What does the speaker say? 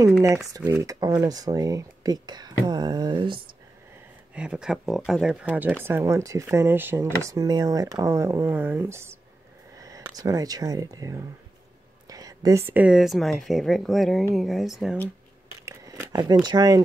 Next week, honestly, because I have a couple other projects I want to finish and just mail it all at once. That's what I try to do. This is my favorite glitter, you guys know. I've been trying